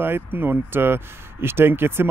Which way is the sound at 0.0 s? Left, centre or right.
Right.